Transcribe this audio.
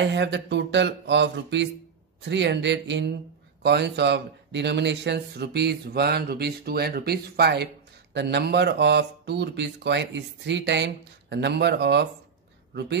I have the total of rupees 300 in coins of denominations rupees 1, rupees 2 and rupees 5. The number of 2 rupees coin is 3 times the number of rupees.